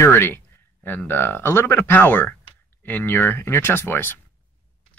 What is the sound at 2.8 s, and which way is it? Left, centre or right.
Speech, left.